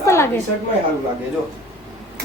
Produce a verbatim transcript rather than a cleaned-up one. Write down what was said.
લાગે. ટી-શર્ટમાંય સારું લાગે જો.